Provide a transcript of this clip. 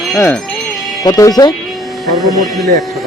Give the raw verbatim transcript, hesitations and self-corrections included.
হ্যাঁ, কত হয়েছে? সর্বমোট মিলে একশো।